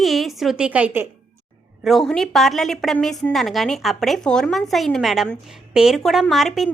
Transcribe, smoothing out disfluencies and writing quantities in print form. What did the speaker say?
శృతికైతే. Rohini parlour ఇప్పుడు అమ్మేసింది అనగానే అప్పుడే 4 మంత్స్ అయింది మేడం, పేరు కూడా మారిపోయింది.